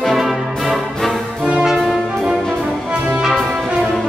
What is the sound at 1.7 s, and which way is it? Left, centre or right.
Music, centre.